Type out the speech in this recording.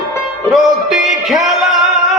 রতি খেলা।